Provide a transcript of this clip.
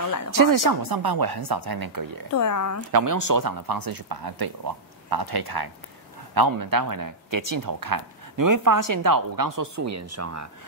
其实像我上班，我也很少在那个耶。对啊。那我们用手掌的方式去把它对望，把它推开，然后我们待会呢给镜头看，你会发现到我刚刚说素颜霜啊。